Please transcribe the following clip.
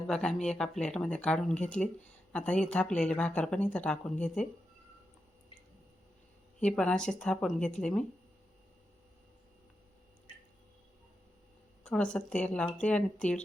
बघा, मी एका प्लेटमध्ये काढून घेतली. आता ही थापलेली भाकर पण इथं टाकून घेते. ही पण अशीच थापून घेतली मी. थोडंसं तेल लावते आणि तीळ.